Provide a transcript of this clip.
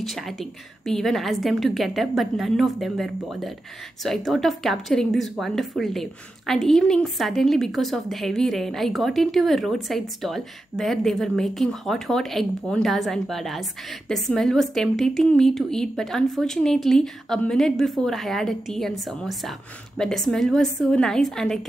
Chatting. We even asked them to get up, but none of them were bothered. So I thought of capturing this wonderful day. And evening, suddenly, because of the heavy rain, I got into a roadside stall where they were making hot, hot egg bondas and vadas. The smell was tempting me to eat, but unfortunately, a minute before I had a tea and samosa. But the smell was so nice and I